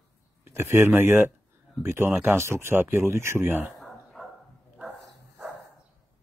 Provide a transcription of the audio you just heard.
Bitta fermaga betona konstruksiya olib keluvdik tushirgan.